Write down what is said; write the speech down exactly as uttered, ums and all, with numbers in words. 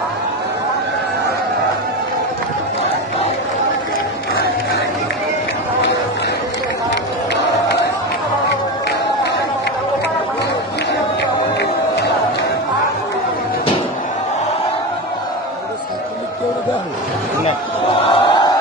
না।